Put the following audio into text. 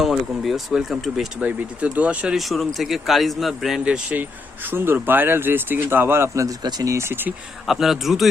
আসসালামু আলাইকুম viewers, welcome to Best Buy BD. তো দোয়াশারি শোরুম থেকে কারিজমা ব্র্যান্ডের সেই সুন্দর ভাইরাল ড্রেসটি কিন্তু আবার আপনাদের কাছে নিয়ে এসেছি। আপনারা দ্রুত